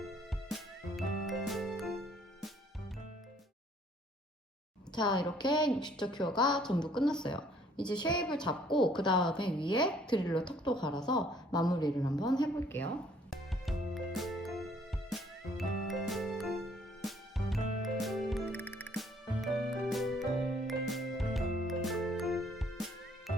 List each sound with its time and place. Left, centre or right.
0.0 s music: centre
4.9 s a woman's voice: centre
6.6 s a woman's voice: centre
6.8 s a woman's voice: centre
8.6 s a woman's voice: centre
9.0 s a woman's voice: centre
13.3 s music: centre